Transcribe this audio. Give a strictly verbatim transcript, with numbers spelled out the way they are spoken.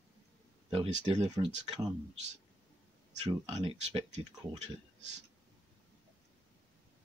though his deliverance comes through unexpected quarters.